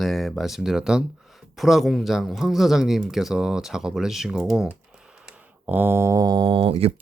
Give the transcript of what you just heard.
말씀드렸던 프라공장 황 사장님께서 작업을 해주신 거고, 이게.